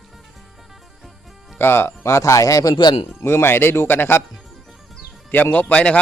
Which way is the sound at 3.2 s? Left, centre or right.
Left.